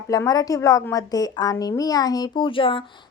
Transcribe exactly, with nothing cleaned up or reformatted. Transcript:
आपल्या मराठी व्लॉगमध्ये आणि मी आहे पूजा.